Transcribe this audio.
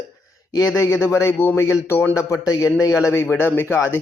இது இதுவரை பூமியில் தோண்டப்பட்ட எண்ணெய் அளவை விட மிக அதிக.